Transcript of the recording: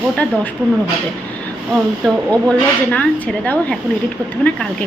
ওটা 10-15 হবে। তো ও বললো যে না ছেড়ে দাও, এখন এডিট করতে হবে না, কালকে।